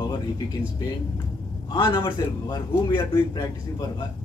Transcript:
If we can spend on ourselves, for whom we are doing practicing, for